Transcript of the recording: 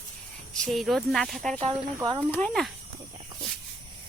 সেই রোদ না থাকার কারণে গরম হয় না। এই দেখো।